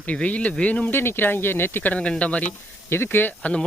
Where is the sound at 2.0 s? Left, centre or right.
Left.